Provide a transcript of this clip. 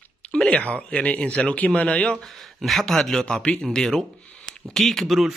مليحة. يعني الإنسان وكيما انايا نحط هاد le tapis نديرو كي يكبروا.